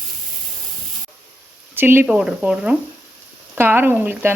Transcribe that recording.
Chilli powder போடுறோம். காரம் உங்களுக்கு.